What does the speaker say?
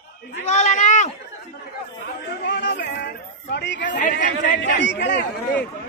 Easy ball ଆନା।